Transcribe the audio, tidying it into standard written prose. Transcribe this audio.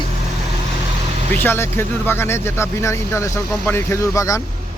বিশাল এক খেজুর বাগানে, যেটা বিনার ইন্টারন্যাশনাল কোম্পানির খেজুর বাগান।